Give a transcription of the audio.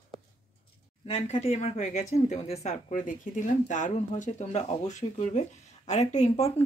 নানখাটাই আমার হয়ে গেছে, আমি তোমাদের সার্ভ করে দেখিয়ে দিলাম। দারুণ হয়েছে, তোমরা অবশ্যই করবে। আর একটা ইম্পর্টেন্ট